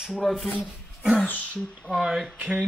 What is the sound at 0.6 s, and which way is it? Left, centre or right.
Speech, centre.